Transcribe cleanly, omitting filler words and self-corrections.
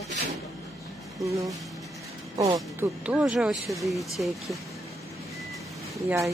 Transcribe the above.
Ну. О, тут теж ось, дивіться, які яйця.